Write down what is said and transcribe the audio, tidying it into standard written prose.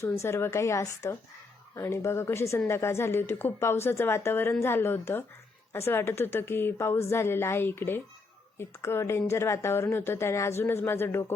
सर्व काही असतं. आणि बघा कशी संध्याकाळ झाली होती, खूप पावसाचं वातावरण झालं होतं. असं वाटत होतं की पाऊस झालेला आहे इकडे, इतकं डेंजर वातावरण होतं. त्याने अजूनच माझं डोकं.